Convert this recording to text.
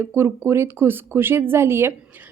कुरकुरीत खुसखुशीत झाली आहे.